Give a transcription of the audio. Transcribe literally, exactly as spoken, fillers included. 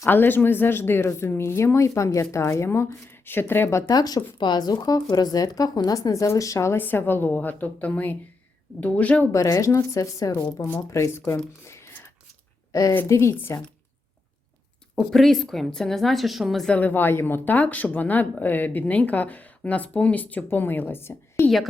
Але ж ми завжди розуміємо і пам'ятаємо, що треба так, щоб в пазухах, в розетках у нас не залишалася волога. Тобто ми дуже обережно це все робимо, оприскуємо. Е, дивіться, оприскуємо. Це не значить, що ми заливаємо так, щоб вона, е, бідненька, у нас повністю помилася. І як